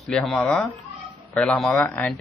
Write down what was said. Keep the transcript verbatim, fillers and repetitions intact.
इसलिए हमारा पहला हमारा।